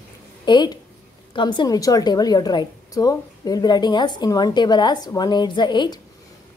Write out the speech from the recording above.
8 comes in which all table you have to write. So we will be writing as in one table as 1 8 is 8.